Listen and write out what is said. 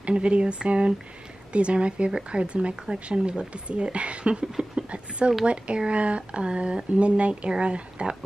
In a video soon. These are my favorite cards in my collection. We love to see it. But so what era? Midnight era. That